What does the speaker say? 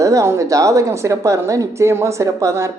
அதாவது அவங்க ஜாதகம் சிறப்பாக இருந்தால் நிச்சயமாக சிறப்பாக தான்.